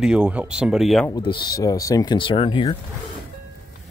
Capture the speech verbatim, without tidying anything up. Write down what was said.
Video helps somebody out with this uh, same concern here.